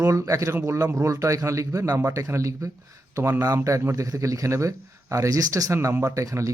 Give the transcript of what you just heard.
Role একই রকম বললাম, রোলটা এখানে লিখবে, নাম্বারটা এখানে লিখবে, তোমার নামটা অ্যাডমিট দেখে থেকে লিখে নেবে, আর রেজিস্ট্রেশন নাম্বারটা এখানে।